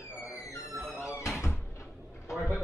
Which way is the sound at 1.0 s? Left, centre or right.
Left.